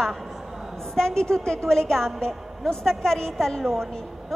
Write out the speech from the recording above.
Stendi tutte e due le gambe, non staccare i talloni.